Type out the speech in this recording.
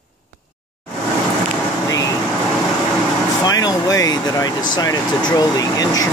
The final way that I decided to drill the 1.5 inch